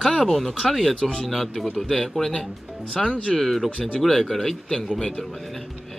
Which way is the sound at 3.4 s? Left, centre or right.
Centre.